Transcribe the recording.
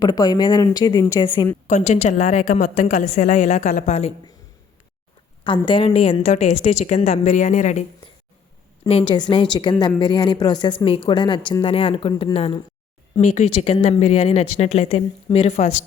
ఇప్పుడు పొయ్యి మీద నుంచి దించేసి కొంచెం చల్లారాక మొత్తం కలిసేలా ఇలా కలపాలి. అంతేనండి, ఎంతో tasty chicken dum biryani ready. నేను చేసిన ఈ చికెన్ దమ్ బిర్యానీ ప్రాసెస్ మీకు కూడా నచ్చిందని అనుకుంటున్నాను. మీకు ఈ చికెన్ దమ్ బిర్యానీ నచ్చినట్లయితే మీరు ఫస్ట్.